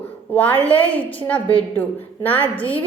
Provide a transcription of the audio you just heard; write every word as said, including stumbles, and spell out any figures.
వాళ్ళే ఇచ్చిన బెడ్డు. నా జీవి.